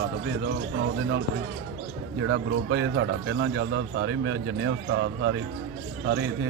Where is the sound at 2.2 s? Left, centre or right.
Right.